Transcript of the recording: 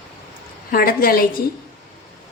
हळद घालायची.